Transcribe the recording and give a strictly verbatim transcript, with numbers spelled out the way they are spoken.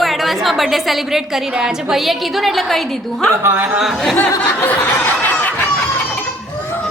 એડવાન્સમાં birthday celebrate કરી રહ્યા છે. ભાઈએ કીધું ને એટલે કહી દીધું. હા.